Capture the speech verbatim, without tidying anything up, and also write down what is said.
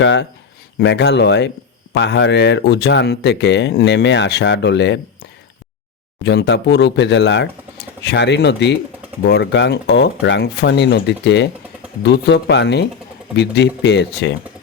মেঘালয় পাহাড়ের উজান থেকে নেমে আসা ঢলে জৈন্তাপুর উপজেলার সারি নদী, বরগাং ও রাংপানি নদীতে দ্রুত পানি বৃদ্ধি পেয়েছে।